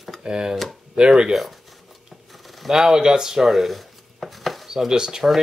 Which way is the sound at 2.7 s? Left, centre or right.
Centre.